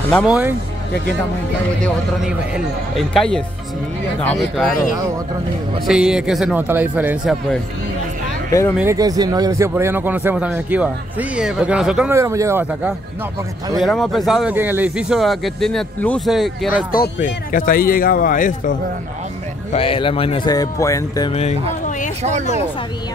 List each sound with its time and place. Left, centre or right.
0.1 s speech: centre
1.8 s speech: centre
5.9 s speech: centre
8.5 s speech: centre
8.7 s speech: centre
13.7 s speech: centre
16.7 s speech: left
19.7 s speech: left
21.3 s speech: left